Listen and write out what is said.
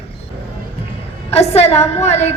अस्सलामु।